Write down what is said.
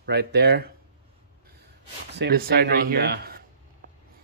Right there. Same this side right here.